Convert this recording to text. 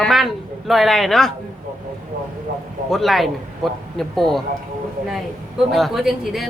ประมาณ100ไร่เนาะ กดไลค์นี่กดนิ้วโป้ กดไลค์บ่แม่นกดจังซี่เด้อ